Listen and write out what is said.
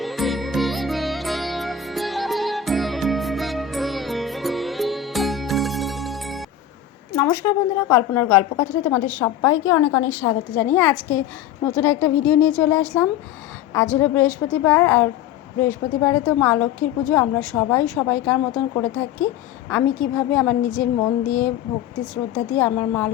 নমস্কার বন্ধুরা, কল্পনার গল্প কথাটা তোমাদের সবাইকে অনেক অনেক স্বাগত জানিয়ে আজকে নতুন একটা ভিডিও নিয়ে চলে আসলাম। আজ হলো বৃহস্পতিবার, আর বৃহস্পতিবারে তো মা লক্ষ্মীর পুজো আমরা সবাই সবাইকার মতন করে থাকি। আমি কিভাবে আমার নিজের মন দিয়ে ভক্তি শ্রদ্ধা দিয়ে আমার মা